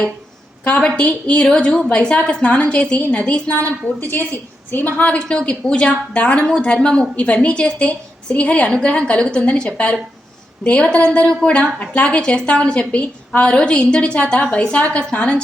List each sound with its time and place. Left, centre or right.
0.6 s a woman's voice: centre
4.9 s a woman's voice: left